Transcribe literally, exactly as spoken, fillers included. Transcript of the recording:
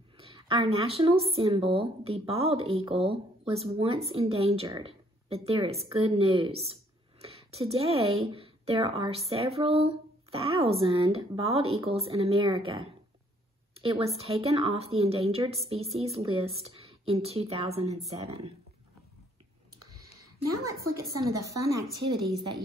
Our national symbol, the bald eagle, was once endangered, but there is good news. Today, there are several thousand bald eagles in America. It was taken off the endangered species list in two thousand seven. Now let's look at some of the fun activities that